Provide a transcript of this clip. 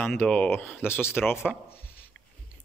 La sua strofa.